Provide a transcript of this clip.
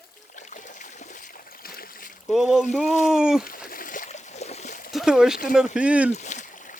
ও বন্ধু, তোর ওয়েস্টার্নের ফিল।